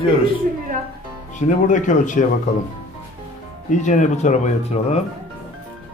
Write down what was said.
Diyoruz. Şimdi buradaki ölçüye bakalım. İyicene bu tarafa yatıralım.